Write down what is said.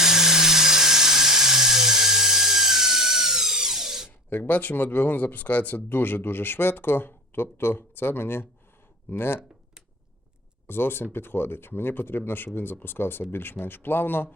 Як бачимо, двигун запускається дуже-дуже швидко, тобто це мені не зовсім підходить. Мені потрібно, щоб він запускався більш-менш плавно.